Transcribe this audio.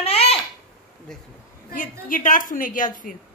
देख लो। ये डांट सुनेगी आज फिर।